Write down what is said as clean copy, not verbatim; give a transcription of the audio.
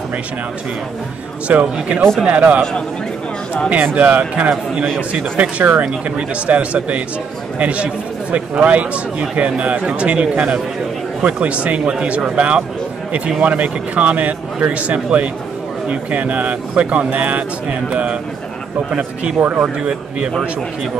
Information out to you. So you can open that up and kind of, you'll see the picture and you can read the status updates. And as you flick right, you can continue kind of quickly seeing what these are about. If you want to make a comment, very simply, you can click on that and open up the keyboard or do it via virtual keyboard.